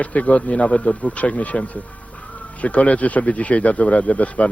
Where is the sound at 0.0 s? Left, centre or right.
Left.